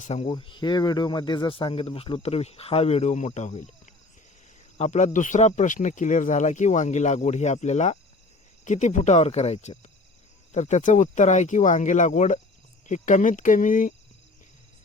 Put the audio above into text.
सांगू. हे व्हिडिओमध्ये जर सांगत बसलो तर हा व्हिडिओ मोठा होईल. आपला दुसरा प्रश्न क्लिअर झाला की वांगी लागवड ही आपल्याला किती फुटावर करायची, तर त्याचं उत्तर आहे की वांगी लागवड ही कमीत कमी.